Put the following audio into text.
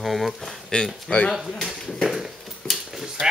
Homo. And like.